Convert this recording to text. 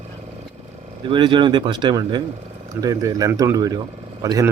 ఇది వీడియో చేయడం ఇదే ఫస్ట్ టైం అండి. అంటే ఇది లెంత్ ఉండి వీడియో 15.